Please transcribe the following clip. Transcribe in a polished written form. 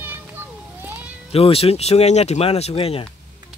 Loh, sungainya di mana sungainya?